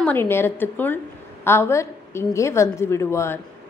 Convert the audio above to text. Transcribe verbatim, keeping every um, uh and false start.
மணி நேரத்துக்குள் அவர் இங்கே வந்துவிடுவார்.